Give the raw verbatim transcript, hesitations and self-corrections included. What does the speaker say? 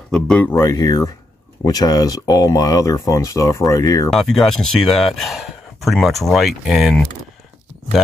The boot right here, which has all my other fun stuff right here. Now, if you guys can see that, pretty much right in that.